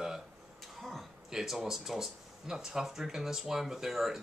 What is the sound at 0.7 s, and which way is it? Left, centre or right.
Speech, centre.